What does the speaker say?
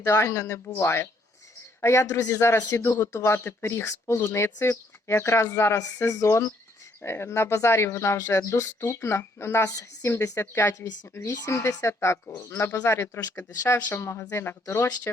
Ідеально не буває. А я, друзі, зараз іду готувати пиріг з полуницею. Якраз зараз сезон. На базарі вона вже доступна. У нас 75-80, так, на базарі трошки дешевше, в магазинах дорожче.